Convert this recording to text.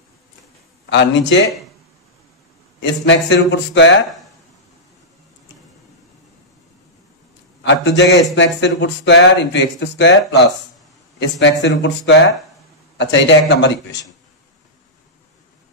আর নিচে S max এর উপর স্কোয়ার, আর টু জায়গায় এস ম্যাক্স এর উপর square into x two square plus S max এর উপর স্কোয়ার। আচ্ছা, এটা এক নাম্বার ইকুয়েশন।